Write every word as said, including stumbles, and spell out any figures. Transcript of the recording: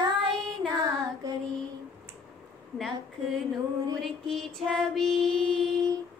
ना करी। नख नूर की छवि।